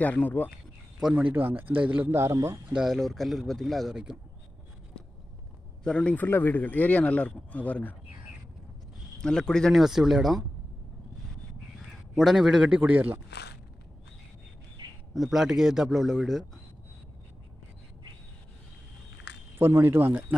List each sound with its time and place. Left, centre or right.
0.0 s speech: left
1.1 s speech: right
2.0 s speech: right
2.7 s speech: centre
3.9 s a man's voice: centre
5.9 s speech: centre
9.2 s speech: centre
9.8 s speech: centre
12.2 s a man's voice: centre; by 13.2 s right
15.1 s speech: centre
19.6 s speech: right